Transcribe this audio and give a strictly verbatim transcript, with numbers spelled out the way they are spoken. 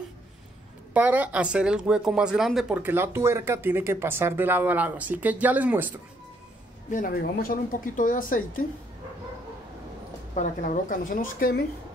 Para hacer el hueco más grande, porque la tuerca tiene que pasar de lado a lado. Así que ya les muestro. Bien, amigos, vamos a echarle un poquito de aceite para que la broca no se nos queme.